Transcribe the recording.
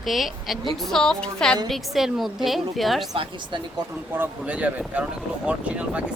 ওকে, একদম soft fabrics এর মধ্যে ভিউয়ার্স। পাকিস্তানি কটন পরা ভুলে যাবেন, কারণ এগুলো অরিজিনাল।